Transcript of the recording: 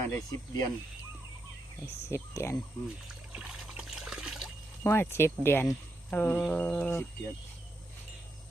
ได้ 10 เดือน ได้ 10 เดือน อืม ว่า 10 เดือน โอ้ 10 เดือน